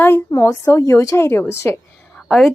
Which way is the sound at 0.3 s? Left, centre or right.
Left.